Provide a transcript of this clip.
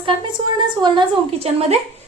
नमस्कार, मी सुवर्णा, सुवर्णाज होम किचनमध्ये.